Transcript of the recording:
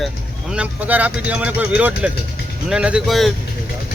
અમને પગાર આપી દે, અમને કોઈ વિરોધ નથી, અમને નથી કોઈ.